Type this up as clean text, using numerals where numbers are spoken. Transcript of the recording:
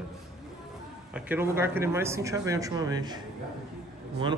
Aqui era o lugar que ele mais se sentia bem ultimamente. Um ano.